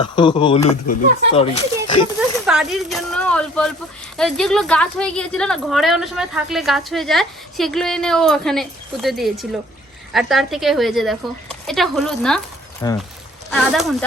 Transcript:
হলুদ হলুদ, সরি। বাড়ির জন্য অল্প অল্প যেগুলো গাছ হয়ে গিয়েছিল না, ঘরে অনেক সময় থাকলে গাছ হয়ে যায়, সেগুলো এনে ও ওখানে পুঁতে দিয়েছিল, আর তার থেকে হয়েছে। দেখো এটা হলুদ না? হ্যাঁ। আর আধা ঘন্টা।